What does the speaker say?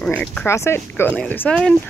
We're going to cross it, go on the other side.